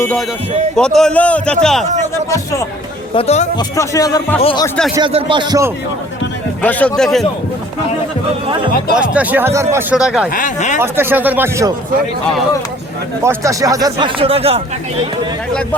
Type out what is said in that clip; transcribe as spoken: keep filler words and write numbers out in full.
দুধ হয় দর্শক। কত হলো চাচা? কত? অষ্টআশি হাজার। ও, অষ্টাশি হাজার পাঁচশো। দর্শক দেখেন, অষ্টাশি হাজার পাঁচশো টাকায়, অষ্টাশি হাজার পাঁচশো, অষ্টাশি হাজার পাঁচশো টাকা। এক লাখ।